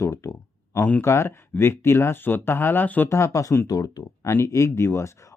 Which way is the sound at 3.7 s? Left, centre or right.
Left.